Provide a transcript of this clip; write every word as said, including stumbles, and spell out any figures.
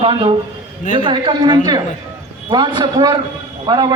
बांधव, एकच विनंती आहे, व्हॉट्सअपवर बराबर.